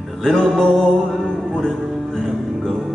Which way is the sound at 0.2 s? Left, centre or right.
Centre.